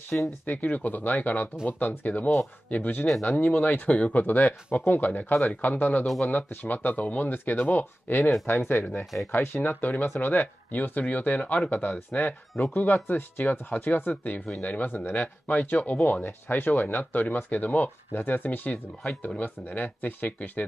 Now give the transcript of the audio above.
信できることないかなと思ったんですけども、無事ね、何にもないということで、今回ね、かなり簡単な動画になってしまったと思うんですけども、ANA のタイムセールね、開始になっておりますので、利用する予定のある方はですね、6月、7月、8月っていう風になりますんでね、一応お盆はね、対象外になっておりますけども、夏休みシーズンも入っておりますんでね、ぜひチェックしてい